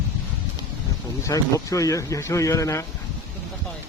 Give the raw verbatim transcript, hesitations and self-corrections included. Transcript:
ผมใช้งบช่วยเยอะช่วยเยอะเลยนะ ขึ้นก็ต่อย